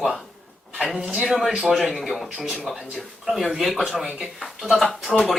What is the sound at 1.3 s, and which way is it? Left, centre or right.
Speech, centre.